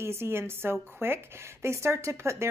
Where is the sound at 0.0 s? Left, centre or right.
Right.